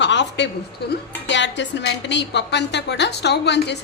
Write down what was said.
Half table spoon. Add చేసిన వెంటనే ఈ పప్పు అంతా కూడా స్టవ్ బంద్ చేసి.